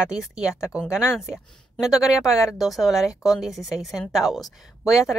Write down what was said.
Gratis y hasta con ganancia. Me tocaría pagar 12 dólares con 16 centavos. Voy a estar